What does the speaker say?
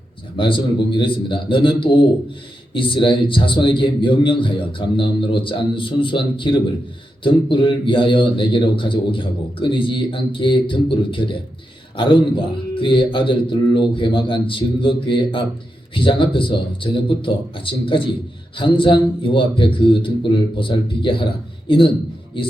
자, 말씀을 보면 이렇습니다. 너는 또 이스라엘 자손에게 명령하여 감람나무로 짠 순수한 기름을 등불을 위하여 내게로 가져오게 하고 끊이지 않게 등불을 켜되 아론과 그의 아들들로 회막 안 증거궤 앞 휘장 앞에서 저녁부터 아침까지 항상 여호와 앞에 그 등불을 보살피게 하라. 이는